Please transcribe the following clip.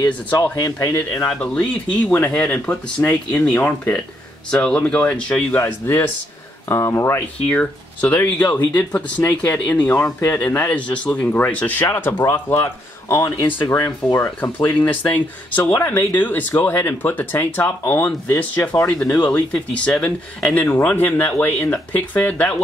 It's all hand-painted, and I believe he went ahead and put the snake in the armpit. So let me go ahead and show you guys this right here. So there you go. He did put the snakehead in the armpit, and that is just looking great. So shout out to Brocklock on Instagram for completing this thing. So what I may do is go ahead and put the tank top on this Jeff Hardy, the new Elite 57, and then run him that way in the pick fed. That way